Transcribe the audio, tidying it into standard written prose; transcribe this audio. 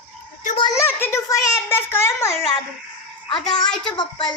तू बोललो होते दुपारी अभ्यास कर म्हणून अजून. आता आईच्या पप्पाला.